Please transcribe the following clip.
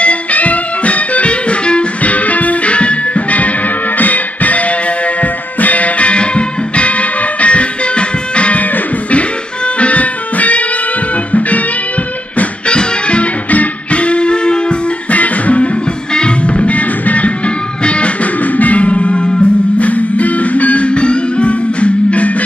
(no speech)